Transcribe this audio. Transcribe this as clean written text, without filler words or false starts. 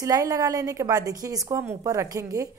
सिलाई लगा लेने के बाद देखिए इसको हम ऊपर रखेंगे।